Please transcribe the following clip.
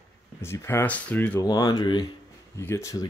As you pass through the laundry, you get to the